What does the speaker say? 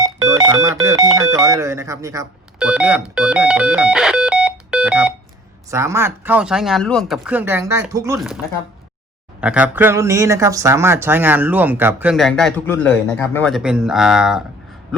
โดยสามารถเลือกที่หน้าจอได้เลยนะครับนี่ครับกดเลื่อนกดเลื่อนกดเลื่อน นะครับ สามารถเข้าใช้งานร่วมกับเครื่องแดงได้ทุกรุ่นนะครับ เครื่องรุ่นนี้นะครับสามารถใช้งานร่วมกับเครื่องแดงได้ทุกรุ่นเลยนะครับ ไม่ว่าจะเป็น